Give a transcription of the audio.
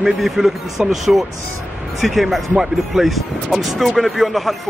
Maybe if you're looking for summer shorts, TK Maxx might be the place. I'm still going to be on the hunt for